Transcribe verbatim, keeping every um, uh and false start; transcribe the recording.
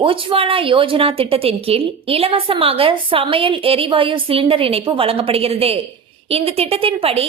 உஜ்வாலா யோஜனா திட்டத்தின் கீழ் இலவசமாக சமையல் எரிவாயு சிலிண்டர் இணைப்பு வழங்கப்படுகிறது. இந்த திட்டத்தின்படி.